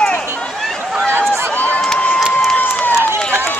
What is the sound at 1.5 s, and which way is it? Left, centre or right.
Crowd, left.